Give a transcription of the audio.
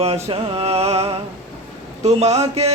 আশা। তোমাকে।